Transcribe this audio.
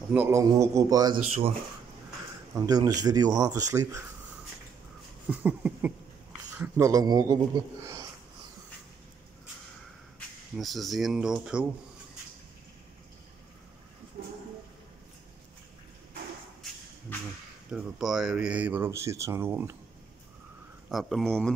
I've not long woke up either, so I'm doing this video half asleep. Not long woke up, but and this is the indoor pool. A bit of a bar area here, but obviously it's not open at the moment.